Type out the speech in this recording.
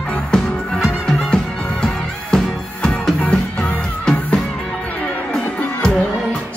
เคย